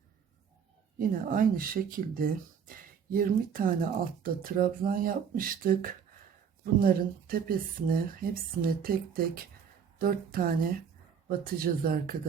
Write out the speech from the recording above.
Yine aynı şekilde 20 tane altta trabzan yapmıştık. Bunların tepesine hepsine tek tek 4 tane batacağız arkadaşlar.